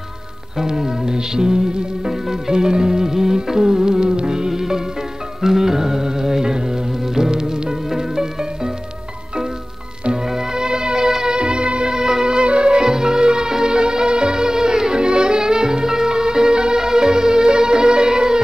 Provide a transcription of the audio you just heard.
हमनशी भी नहीं कोई मेरा यारो।